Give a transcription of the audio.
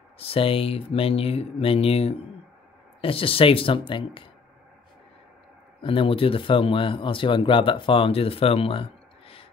Save, menu, menu. Let's just save something. And then we'll do the firmware. I'll see if I can grab that file and do the firmware.